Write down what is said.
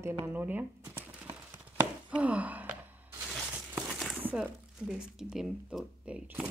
De la Nolia. Să deschidem tot de aici.